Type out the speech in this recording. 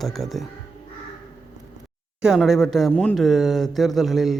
தக்கது. நடைபெற்ற 3 தேர்தல்களில்.